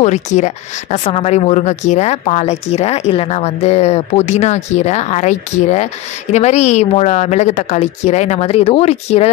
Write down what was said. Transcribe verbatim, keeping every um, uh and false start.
ஒரு கீரை, நான் சொன்ன மாதிரி முருங்கைக்கீரை, பாலக்கீரை, இல்லைன்னா வந்து புதினா கீரை, அரைக்கீரை, இந்த மாதிரி மொ மிளகு தக்காளி கீரை, இந்த மாதிரி ஏதோ ஒரு கீரை.